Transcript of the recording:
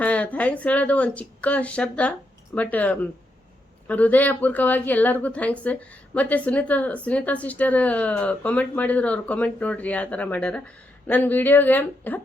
Thanks ಹೇಳೋದು ಒಂದು ಚಿಕ್ಕ ಶಬ್ದ, ಬಟ್ ಹೃದಯಪೂರ್ವಕವಾಗಿ ಎಲ್ಲರಿಗೂ thanks. ಮತ್ತು ಸುನೀತಾ ಸಿಸ್ಟರ್ ಕಾಮೆಂಟ್ ಮಾಡಿದ್ರು. ಅವ್ರು ಕಾಮೆಂಟ್ ನೋಡ್ರಿ ಯಾವ ಥರ ಮಾಡ್ಯಾರ. ನನ್ನ ವಿಡಿಯೋಗೆ.